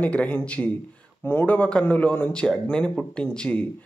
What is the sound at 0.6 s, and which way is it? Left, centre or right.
Speech, centre.